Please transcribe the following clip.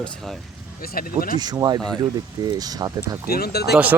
প্রতি সময় ভিডিও দেখতে সাথে থাকুন। দর্শক।